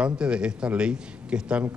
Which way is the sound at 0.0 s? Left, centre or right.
Centre.